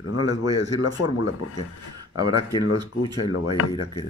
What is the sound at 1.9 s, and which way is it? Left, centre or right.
A man's voice, centre.